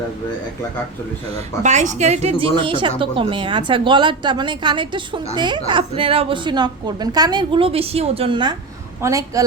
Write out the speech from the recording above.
আসবে 1,48,500। 22 ক্যারেটের জিনিস এত কমে। আচ্ছা, গলারটা মানে কানেরটা শুনতে আপনারা অবশ্যই নক করবেন। কানেরগুলো বেশি ওজন না, অনেক।